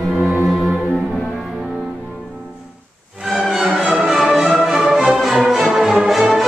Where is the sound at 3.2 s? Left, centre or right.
Centre.